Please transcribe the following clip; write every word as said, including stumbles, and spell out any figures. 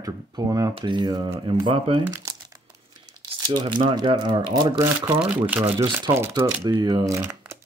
After pulling out the uh, Mbappe, still have not got our autograph card, which I just talked up the uh,